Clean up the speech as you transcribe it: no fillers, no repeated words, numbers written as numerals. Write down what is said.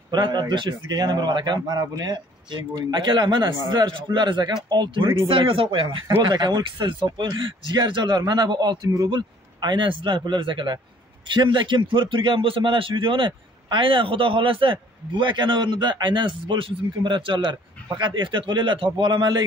Брат, от души sizga yana bir bor akam. Mana buni keyingi o'yinda. Akalar, mana sizlar uchun pullaringiz akam 6000 rubl. Buni kissamga solib qo'yaman. Bo'ldi akam, uni kissaga solib qo'ying. Jigarjonlar, mana bu 6000 rubl aynan sizlarning pullaringiz akalar. Kimda kim ko'rib turgan bo'lsa mana shu videoni, aynan xudo xolasa bu akani o'rnida aynan siz bo'lishingiz mumkin, братjonlar. Faqat ehtiyot bo'linglar, topib olaman.